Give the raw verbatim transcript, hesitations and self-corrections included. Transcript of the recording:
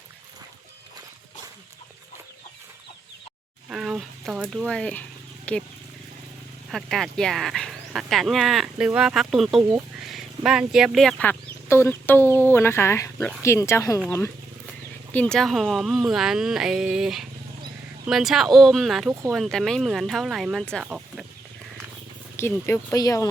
เอาต่อด้วยเก็บ ผักกาดหญ้าผักกาดหญ้าหรือว่าผักตุนตู บ้านเจี๊ยบเรียกผักตุนตูนะคะกลิ่นจะหอม กลิ่นจะหอมเหมือนไอ เหมือนชาอมนะทุกคนแต่ไม่เหมือนเท่าไหร่มันจะออกแบบ กลิ่นเปรี้ยวๆ